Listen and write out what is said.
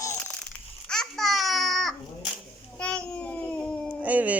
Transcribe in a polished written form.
Evet.